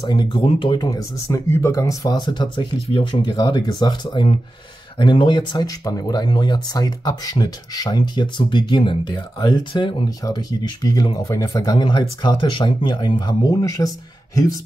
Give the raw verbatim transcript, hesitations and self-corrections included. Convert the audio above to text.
Eine Grunddeutung, es ist eine Übergangsphase tatsächlich, wie auch schon gerade gesagt, ein, eine neue Zeitspanne oder ein neuer Zeitabschnitt scheint hier zu beginnen. Der alte, und ich habe hier die Spiegelung auf eine Vergangenheitskarte, scheint mir ein harmonisches, hilfsbereitliches